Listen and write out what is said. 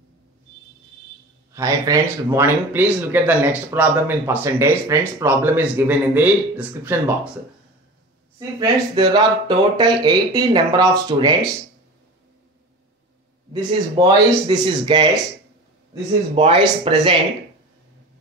Hi friends, good morning. Please look at the next problem in percentage. Friends, problem is given in the description box. See friends, there are total 80 number of students. This is boys, this is girls, this is boys present.